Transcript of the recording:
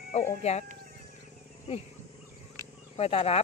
เอาออกยาก นี่ คอยตารับ